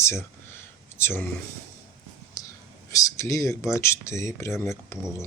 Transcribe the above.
В цьому в склі, як бачите, і прям як полум'я.